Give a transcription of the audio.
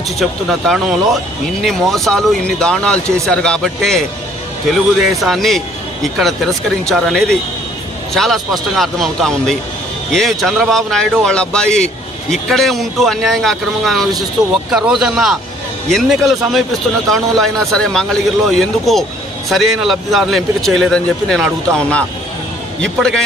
చెప్తున్న తరుణంలో ఇన్ని మోసాలు ఇన్ని దారుణాలు చేశారు కాబట్టే తెలుగుదేశాన్ని ఇక్కడ తిరస్కరించారనేది చాలా స్పష్టంగా అర్థమవుతా ఉంది. చంద్రబాబు నాయుడు వాళ్ళ అబ్బాయి ఇక్కడే ఉంటూ అన్యాయంగా అక్రమంగా నివసిస్తూ ఒక్క రోజన్నా ఎన్నికలు సమీపిస్తున్న తరుణంలో అయినా సరే మంగళగిరిలో ఎందుకు సరైన లబ్ధిదారులు ఎంపిక చేయలేదని చెప్పి నేను అడుగుతా ఉన్నా. ఇప్పటికైనా.